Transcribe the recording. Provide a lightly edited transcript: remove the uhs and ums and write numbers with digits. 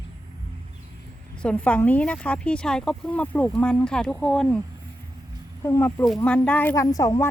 ส่วนฝั่งนี้นะคะ พี่ชายก็เพิ่งมาปลูกมันค่ะทุกคน เพิ่งมาปลูกมันได้วันสองวัน